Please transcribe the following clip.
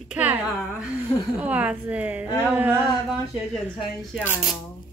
看，啊，哇塞！来，我们要来帮学姐穿一下哦。